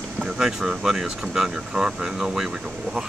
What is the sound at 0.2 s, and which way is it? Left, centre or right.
Speech, centre.